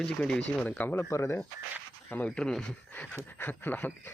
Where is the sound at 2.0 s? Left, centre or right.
Left.